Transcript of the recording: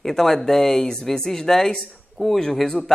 Então é 10 vezes 10, cujo resultado